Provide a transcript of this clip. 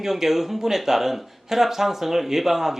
신경계의 흥분에 따른 혈압 상승을 예방하기.